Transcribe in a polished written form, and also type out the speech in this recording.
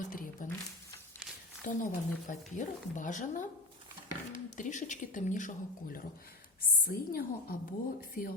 Потрібен тонований папір, бажано трішечки темнішого кольору, синього або фіолетового.